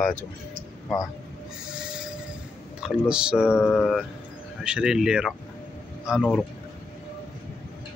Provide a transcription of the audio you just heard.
هادو. تخلص 20 ليرة، 1 euro.